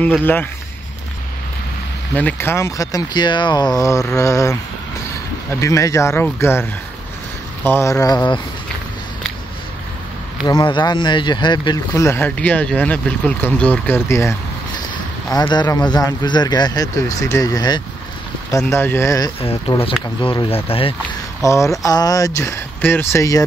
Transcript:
अल्हम्दुलिल्लाह मैंने काम ख़त्म किया और अभी मैं जा रहा हूँ घर। और रमज़ान ने जो है बिल्कुल हड्डियाँ जो है ना बिल्कुल कमज़ोर कर दिया है। आधा रमज़ान गुज़र गया है तो इसीलिए जो है बंदा जो है थोड़ा सा कमज़ोर हो जाता है। और आज फिर से यह।